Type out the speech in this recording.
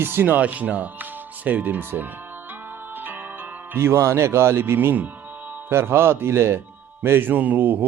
Bilsin aşina, sevdim seni. Divane Galib'imin Ferhad ile Mecnun ruhu.